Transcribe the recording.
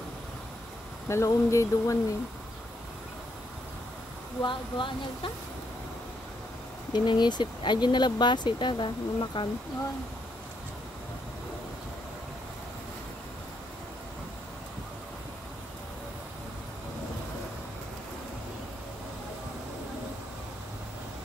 Naloom jay duwan ni. Gua niya ta? Ginangisit, ay, di nalabasi tata, mamakan. Oh.